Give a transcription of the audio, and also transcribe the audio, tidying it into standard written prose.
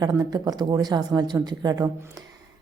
കിടന്നിട്ട് പുറത്തു കൂടി ശ്വാസം വലിച്ചുകൊണ്ടിരിക്കുക കേട്ടോ.